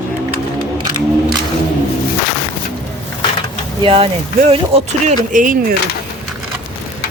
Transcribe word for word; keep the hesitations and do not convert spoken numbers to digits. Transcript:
Yani böyle oturuyorum, eğilmiyorum.